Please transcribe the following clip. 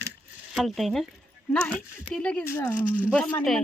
हलतंय ना? नाही, ती लगेच बसतंय.